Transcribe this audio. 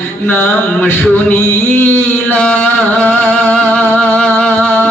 নাম শুনিলাম।